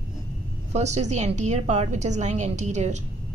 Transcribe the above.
First is the anterior part, which is lying anterior.